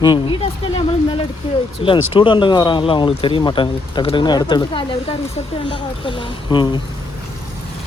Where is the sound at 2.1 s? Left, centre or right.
Centre.